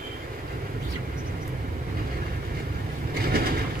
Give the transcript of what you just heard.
(no speech)